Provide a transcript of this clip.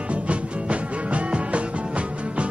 (no speech)